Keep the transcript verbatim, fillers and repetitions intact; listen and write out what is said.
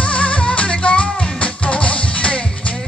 Already gone before. Hey.